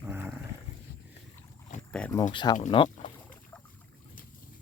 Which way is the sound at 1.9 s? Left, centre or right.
Centre.